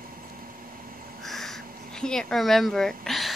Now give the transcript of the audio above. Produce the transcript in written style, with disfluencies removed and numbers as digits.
I can't remember.